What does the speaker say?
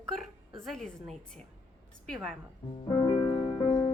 Укрзалізниці. Співаємо.